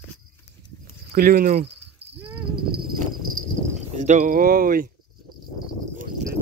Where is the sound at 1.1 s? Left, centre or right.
Right.